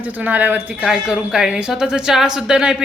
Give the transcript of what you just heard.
तिथून आल्यावरती काय करून काय नाही, स्वतःचा चहा सुद्धा नाही.